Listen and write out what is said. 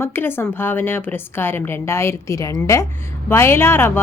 സമഗ്ര സംഭാവന പുരസ്കാരം 2002, വയലാർ.